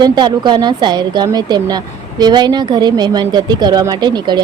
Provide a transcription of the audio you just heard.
તાલુકાના સાયર ગામે તેમના વેવાઈના ઘરે મહેમાનગતિ કરવા માટે નીકળ્યા.